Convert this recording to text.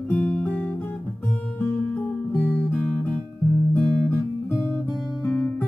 (no speech)